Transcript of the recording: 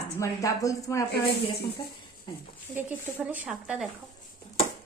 মানে ডাব বলতে তোমার আপনারা যেরকমটা, হ্যাঁ। দেখি একটুখানি শাকটা দেখো।